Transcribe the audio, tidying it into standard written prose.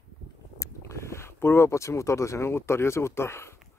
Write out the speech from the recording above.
पूर्व पश्चिम उत्तर दक्षिण उत्तर, यो चाहिँ उत्तर।